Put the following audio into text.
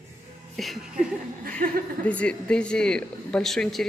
Дейзи большой интерес.